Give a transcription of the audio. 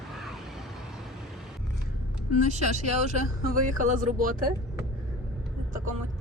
Ну що ж, я вже виїхала з роботи в такому.